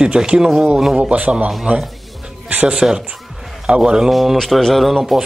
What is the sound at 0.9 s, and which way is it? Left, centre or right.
Speech, right.